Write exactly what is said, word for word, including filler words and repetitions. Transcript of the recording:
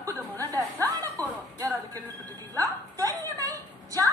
அற்புதமான டான்ஸ் ஆட போறோம். யாராவது கேள்விப்பட்டிருக்கீங்களா? தெரியுமே.